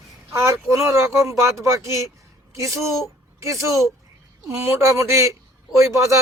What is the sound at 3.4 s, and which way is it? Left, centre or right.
Speech, right.